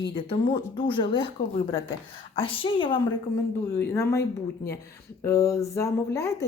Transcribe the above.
Тому дуже легко вибрати. А ще я вам рекомендую на майбутнє: замовляйте.